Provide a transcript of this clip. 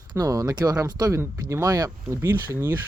Ну, на кілограм 100 він піднімає більше, ніж.